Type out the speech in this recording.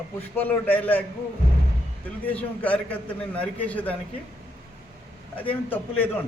పుష్పలో dialogue Telugu Desam కార్యకర్తని నరికేసేదానికి అదేమి తప్పు లేదు.